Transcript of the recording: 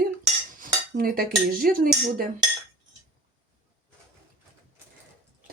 Не такий жирний буде.